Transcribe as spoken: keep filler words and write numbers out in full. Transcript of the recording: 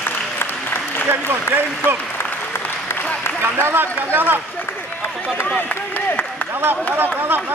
Yeah, you go, Jay, recover. Now, now up, now, now up. Up, up, up, up, up. Now up, now up, now up.